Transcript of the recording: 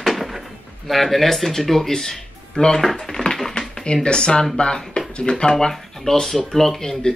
Now the next thing to do is plug in the soundbar to the power and also plug in the